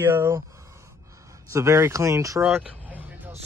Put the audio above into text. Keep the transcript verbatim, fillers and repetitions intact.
It's a very clean truck.